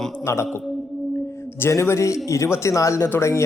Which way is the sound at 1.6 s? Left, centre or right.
Left.